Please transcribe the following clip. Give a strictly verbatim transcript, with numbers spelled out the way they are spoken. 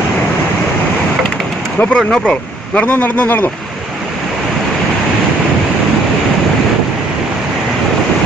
No problem, no problem. നടന്നോ നടന്നോ നടന്നോ.